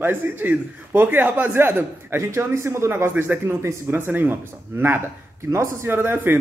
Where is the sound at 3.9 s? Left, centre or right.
Right.